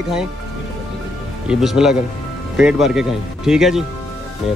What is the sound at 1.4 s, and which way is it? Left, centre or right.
Speech, centre.